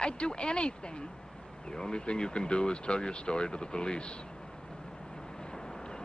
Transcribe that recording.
I'd do anything. The only thing you can do is tell your story to the police.